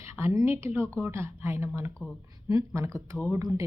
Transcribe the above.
అన్నిటిలో కూడా ఆయన మనకు తోడుండే.